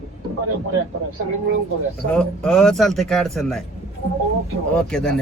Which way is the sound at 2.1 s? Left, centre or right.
Centre.